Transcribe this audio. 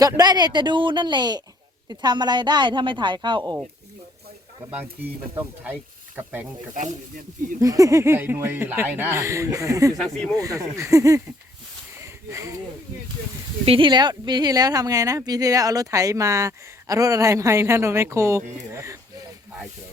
ก็ได้เด็จะดูนั่นแหละ จะทำอะไรได้ถ้าไม่ถ่ายข้าวออก ก็บางทีมันต้องใช้กระแปงกระคุใส่หน่วยหลายนะ สั่งซีโมสั่งซี ปีที่แล้วทำไงนะ ปีที่แล้วเอารถไถมาเอารถอะไรมาอีกนะโนแมคโคร เออถ่ายเถอะ